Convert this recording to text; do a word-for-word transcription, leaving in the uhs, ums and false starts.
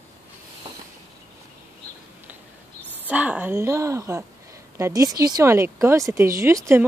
Ça alors! La discussion à l'école, c'était justement